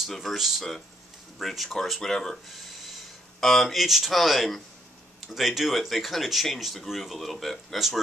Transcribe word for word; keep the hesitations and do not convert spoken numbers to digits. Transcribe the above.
The verse, the bridge, chorus, whatever. Um, each time they do it, they kind of change the groove a little bit. That's where